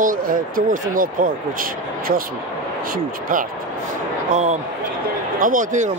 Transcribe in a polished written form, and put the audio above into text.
At Dilworth and Love Park, which, trust me, huge, packed. I walked in, I'm